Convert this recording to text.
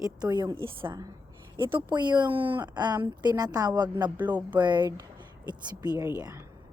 Ito yung isa. Ito po yung tinatawag na bluebird Echeveria.